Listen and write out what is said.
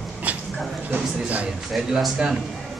Ke istri saya jelaskan.